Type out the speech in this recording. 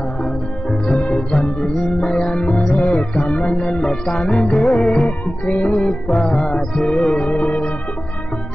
අපි වඳින්න යන්නේ සමනල කන්දේ ශ්‍රී පාදේ.